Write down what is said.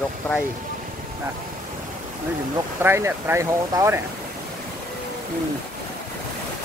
រកត្រីណានេះជំរកត្រីនេះត្រីហូរតនេះ។